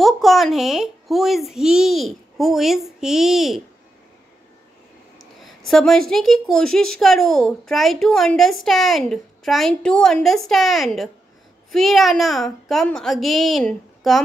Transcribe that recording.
वो कौन है? Who is he? Who is he? समझने की कोशिश करो। Try to understand. Try to understand. फिर आना। Come again. Come.